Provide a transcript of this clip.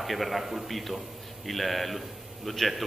Che verrà colpito l'oggetto.